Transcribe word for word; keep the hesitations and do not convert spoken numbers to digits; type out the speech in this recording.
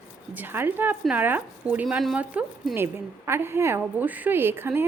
ঝালটা আপনারা পরিমাণ মতো নেবেন। আর হ্যাঁ, অবশ্যই এখানে।